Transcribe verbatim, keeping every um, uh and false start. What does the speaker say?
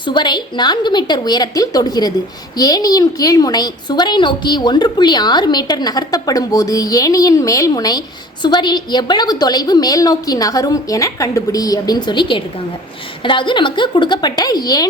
சுவரை நான்கு மீட்டர் உயரத்தில் தொடுகிறது. ஏணியின் கீழ்முனை சுவரை நோக்கி ஒன்று புள்ளி ஆறு மீட்டர் நகர்த்தப்படும் போது ஏணியின் மேல்முனை சுவரில் எவ்வளவு தொலைவு மேல் நோக்கி நகரும் என கண்டுபிடி அப்படின்னு சொல்லி கேட்டிருக்காங்க. அதாவது நமக்கு கொடுக்கப்பட்ட ஏணி.